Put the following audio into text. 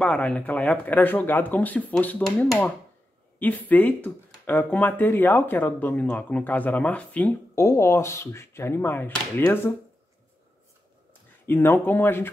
Baralho naquela época era jogado como se fosse dominó e feito com material que era do dominó, que no caso era marfim ou ossos de animais, beleza? E não como a gente